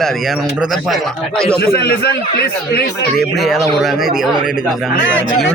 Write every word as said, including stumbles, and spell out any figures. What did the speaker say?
அது ஏலம் விடுறத பார்க்கலாம். ஐயோ. Listen, listen, please, please. இது எப்படி ஏலம் விடுறாங்க, இது எவ்வளோ ரேட்டுக்கு எடுக்கிறாங்கன்னு பாருங்க.